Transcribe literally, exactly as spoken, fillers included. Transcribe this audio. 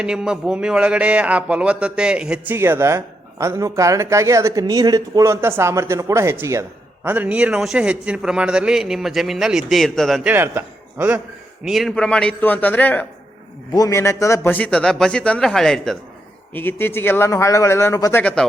ನಿಮ್ಮ ಭೂಮಿ ಒಳಗಡೆ ಆ ಫಲವತ್ತತೆ ಹೆಚ್ಚಿಗೆ ಅದ ಅನ್ನೋ ಕಾರಣಕ್ಕಾಗಿ ಅದಕ್ಕೆ ನೀರು ಹಿಡಿದುಕೊಳ್ಳುವಂಥ ಸಾಮರ್ಥ್ಯನೂ ಕೂಡ ಹೆಚ್ಚಿಗೆ ಅದ. ಅಂದ್ರೆ ನೀರಿನ ಅಂಶ ಹೆಚ್ಚಿನ ಪ್ರಮಾಣದಲ್ಲಿ ನಿಮ್ಮ ಜಮೀನಿನಲ್ಲಿ ಇದ್ದೇ ಇರ್ತದೆ ಅಂತೇಳಿ ಅರ್ಥ, ಹೌದಾ? ನೀರಿನ ಪ್ರಮಾಣ ಇತ್ತು ಅಂತಂದರೆ ಭೂಮಿ ಏನಾಗ್ತದ? ಬಸಿತದ. ಬಸಿತಂದ್ರೆ ಹಳ್ಳ ಇರ್ತದೆ. ಈಗ ಇತ್ತೀಚೆಗೆ ಎಲ್ಲನೂ ಹಳ್ಳಗಳೆಲ್ಲನೂ ಬತ್ತಕತ್ತಾವ.